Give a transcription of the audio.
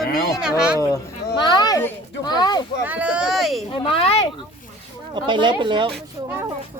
นี้นะคะ ไม่ มาเลย ไอ้ไม้ เอาไปแล้วไปแล้ว